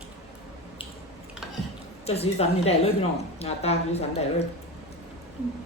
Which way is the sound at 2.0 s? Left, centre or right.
Centre.